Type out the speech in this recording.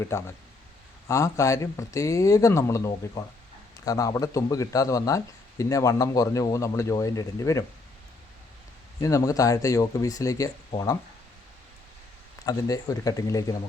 ഇട്ടാൽ മതി. ആ കാര്യം പ്രത്യേകം നമ്മൾ നോക്കിക്കോണം. കാരണം അവിടെ തുമ്പ് കിട്ടാതെ വന്നാൽ പിന്നെ വണ്ണം കുറഞ്ഞു പോകും, നമ്മൾ ജോയിന്റ് ഇടേണ്ടി വരും. ഇനി നമുക്ക് താഴത്തെ യോക്ക് പീസിലേക്ക് പോകണം. അതിന്റെ ഒരു കട്ടിങ്ങിലേക്ക് നമുക്ക്.